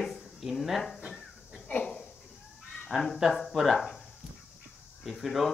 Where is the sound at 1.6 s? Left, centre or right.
Left.